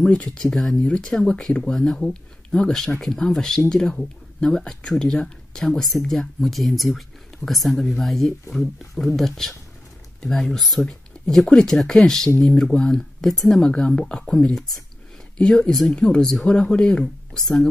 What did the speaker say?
Muri icyo kiganiro cyangwa akirwanaho, nawe agashaka impamvu ashingiraho nawe acyurira cyangwa asebya mugenzi we, ugasanga bibaye urudaca, bibaye urusobe. Igikurikira kenshi ni imirwano ndetse n'amagambo akomeretsa. Iyo izo ncyuro zihoraho rero usanga.